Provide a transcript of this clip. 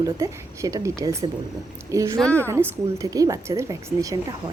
সেটা ডিটেলসে বলবো। ইউজুয়ালি এখানে স্কুল থেকেই বাচ্চাদের ভ্যাকসিনেশনটা হয়।